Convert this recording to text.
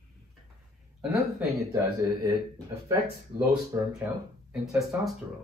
Another thing it does is it affects low sperm count and testosterone.